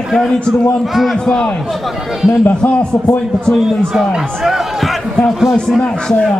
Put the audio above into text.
Going into the 1-3-5. Remember, half a point between these guys. Look how closely matched they are.